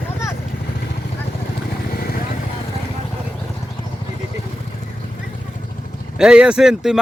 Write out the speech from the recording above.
এই ইয়াসিন, তুই।